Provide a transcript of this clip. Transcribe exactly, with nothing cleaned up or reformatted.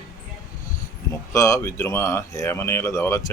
Mukta విద్రుమ హేమనీల ధవల.